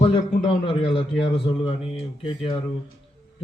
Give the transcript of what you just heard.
చెప్పుకుంటా ఉన్నారు ఇలా టీఆర్ఎస్ వాళ్ళు కానీ కేటీఆర్.